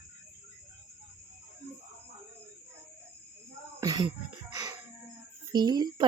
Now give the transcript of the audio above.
Feel.